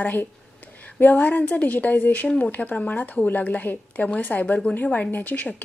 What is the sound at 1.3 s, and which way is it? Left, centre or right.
Speech, left.